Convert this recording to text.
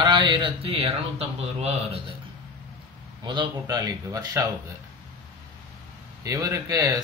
6250 ரூபா வருது முதல் கூட்டாளிக்கு, வர்ஷாவுக்கு. இவருக்கு.